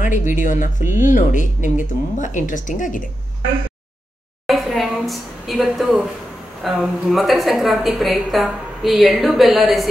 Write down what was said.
ಮಾಡಿ ವಿಡಿಯೋನ ಫುಲ್ ನೋಡಿ, ನಿಮಗೆ ತುಂಬ ಇಂಟ್ರೆಸ್ಟಿಂಗ್ ಆಗಿದೆ. ಹಾಯ್ ಫ್ರೆಂಡ್ಸ್, ಇವತ್ತು ಮಕರ ಸಂಕ್ರಾಂತಿ ಪ್ರಯುಕ್ತ ಈ ಎಳ್ಳು ಬೆಲ್ಲ ರೆಸಿಪಿ.